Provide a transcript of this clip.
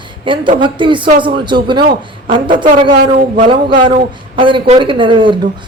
ఎంత భక్తి విశ్వాసములు చూపినో అంత త్వరగాను బలముగాను అతని కోరిక నెరవేరును.